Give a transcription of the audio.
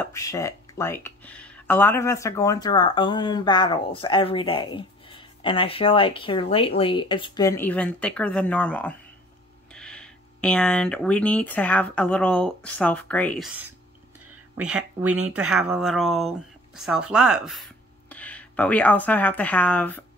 Up shit. Like, a lot of us are going through our own battles every day. And I feel like here lately, it's been even thicker than normal. And we need to have a little self-grace. We need to have a little self-love. But we also have to have